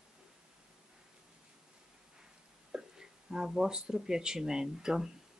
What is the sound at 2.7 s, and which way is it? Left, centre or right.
Speech, centre.